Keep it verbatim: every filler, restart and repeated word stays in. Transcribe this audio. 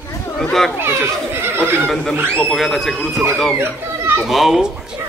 No tak, chociaż o tym będę mógł opowiadać, jak wrócę do domu. Pomału.